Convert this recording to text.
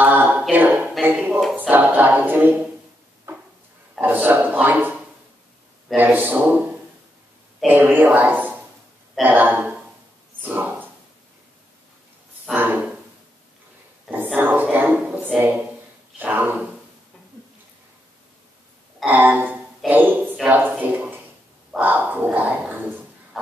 When people start talking to me, at a certain point, very soon, they realize that I'm smart, funny. And some of them would say, charming. And they start to think, okay, wow, cool guy. And I